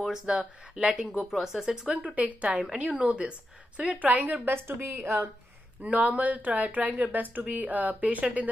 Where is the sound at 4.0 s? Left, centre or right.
Right.